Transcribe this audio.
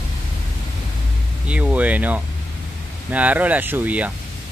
Y bueno, me agarró la lluvia.